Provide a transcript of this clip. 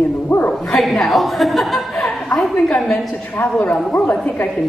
In the world right now. I think I'm meant to travel around the world. I think I can.